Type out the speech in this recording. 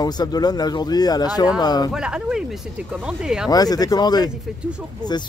Au Sables d'Olonne, là, aujourd'hui, à la Chaume. Voilà. Ah oui, mais c'était commandé. Hein, ouais, c'était commandé. Il fait toujours beau. C'est